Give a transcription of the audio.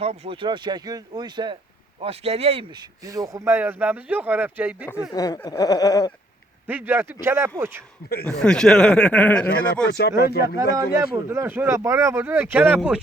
Tam fotoğraf çekiyoruz. O ise askeriyeymiş. Biz okuma yazmamız yok. Arapçayı bilmiyoruz. Biz baktım kelepoç. Kelepoç. Önce Kara Ali'ye vurdular, sonra bana vurdular, kelepoç.